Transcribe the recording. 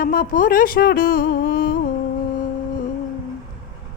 పురుషుడు.